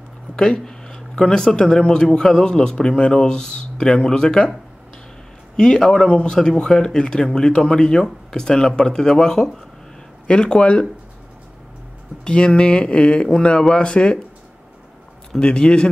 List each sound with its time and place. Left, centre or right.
0.4 s speech: centre
5.9 s speech: left
12.3 s speech: left
15.3 s speech: left